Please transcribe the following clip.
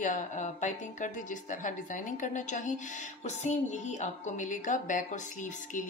या पाइपिंग कर दे, जिस तरह डिज़ाइनिंग करना चाहें, और सेम यही आपको मिलेगा बैक और स्लीव्स के लिए।